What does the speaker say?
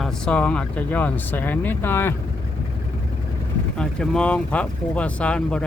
ซองอาจจะย้อนแสงนิดหน่อย อาจจะมองพระภูพระซานบ่ได้.